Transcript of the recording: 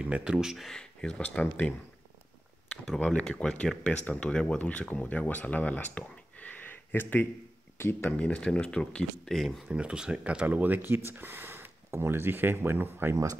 Metrus, es bastante probable que cualquier pez, tanto de agua dulce como de agua salada, las tome. Este kit también está en nuestro kit, en nuestro catálogo de kits. Como les dije, bueno, hay más.